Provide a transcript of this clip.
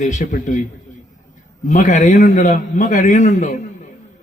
ദേഷ്യപ്പെട്ടു പോയി. ഉമ്മ കരയണുണ്ടടാ, ഉമ്മ കരയണുണ്ടോ?